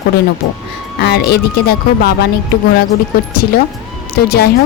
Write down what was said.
করে নেবো। আর এদিকে দেখো বাবান একটু ঘোরাঘুরি করছিল। তো যাই হোক।